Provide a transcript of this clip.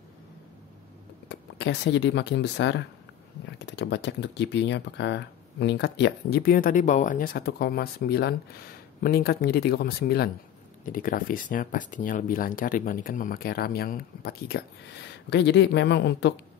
Cache-nya jadi makin besar. Nah, kita coba cek untuk GPU-nya apakah meningkat. Ya, GPU-nya tadi bawaannya 1,9 meningkat menjadi 3,9. Jadi grafisnya pastinya lebih lancar dibandingkan memakai RAM yang 4 GB. Oke, jadi memang untuk